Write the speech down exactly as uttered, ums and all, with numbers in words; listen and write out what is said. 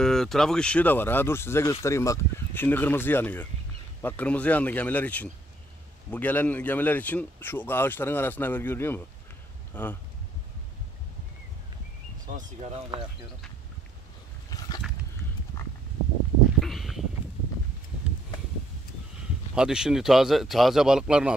Trafik ışığı da var. Ha dur size göstereyim bak. Şimdi kırmızı yanıyor. Bak kırmızı yandı gemiler için. Bu gelen gemiler için şu ağaçların arasında böyle görünüyor mu? Ha. Son sigaramı da yakıyorum. Hadi şimdi taze taze balıklarını.